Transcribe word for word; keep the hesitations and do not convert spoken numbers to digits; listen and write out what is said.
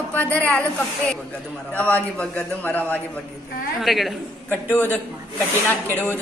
ಕಪ್ಪಾದರೆ ಹಾಲು ಕಪ್ಪೆ. ಬಗ್ಗದ್ದು ಮರವಾಗಿ ಬಗ್ಗದ್ದು ಮರವಾಗಿ ಬಗ್ಗಿತು. ಕಟ್ಟುವುದು ಕಠಿಣ, ಕೆಡುವುದು.